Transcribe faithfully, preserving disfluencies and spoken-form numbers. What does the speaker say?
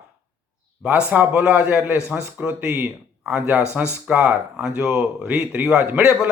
ભાષા ભૂલા જાય એટલે સંસ્કૃતિ, આજા સંસ્કાર, આજો રીત રિવાજ મળે ભૂલા.